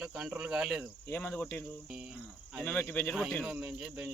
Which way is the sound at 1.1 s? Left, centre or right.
Left.